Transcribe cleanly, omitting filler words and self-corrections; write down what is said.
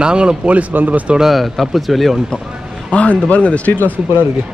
நாங்களும் போலீஸ் பந்தோபஸ்தோட தப்பிச்சு வெளியே வந்துட்டோம். இந்த பாருங்க, இந்த ஸ்ட்ரீட்லாம் சூப்பராக இருக்குது.